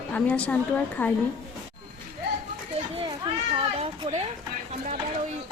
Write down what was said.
আমি আর শান্তু আর খাইনি। তো যে এখন খাওয়া দাওয়া করে আমরা আবার ওই।